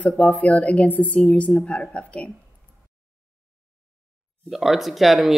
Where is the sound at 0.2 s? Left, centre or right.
Left.